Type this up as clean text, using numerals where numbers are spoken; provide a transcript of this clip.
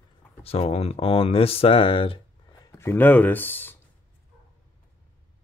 So on this side, if you notice,